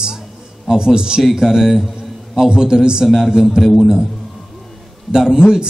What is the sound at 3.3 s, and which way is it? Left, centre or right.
Speech, centre.